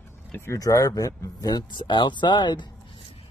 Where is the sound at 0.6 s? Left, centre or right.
Left.